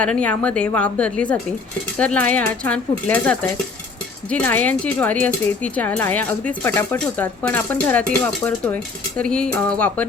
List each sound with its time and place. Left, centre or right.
0.0 s a woman's voice: centre